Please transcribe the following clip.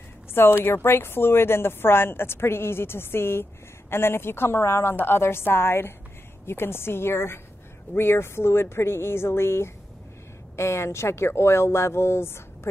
So your brake fluid in the front, that's pretty easy to see. And then if you come around on the other side, you can see your rear fluid pretty easily and check your oil levels.